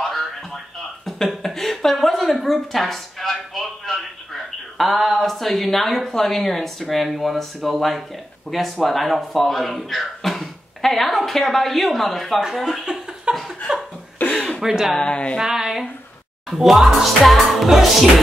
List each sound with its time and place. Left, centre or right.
0.0 s music: centre
1.0 s a woman's voice: centre
13.3 s chuckle: centre
13.7 s laughter: centre
14.6 s speech: centre
15.0 s speech: centre
15.3 s speech: centre